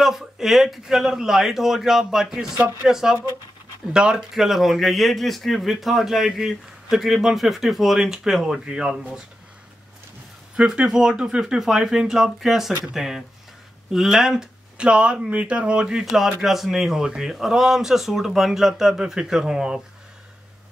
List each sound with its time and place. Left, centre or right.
0.0 s a man's voice: centre
10.5 s a man's voice: centre
16.3 s a man's voice: centre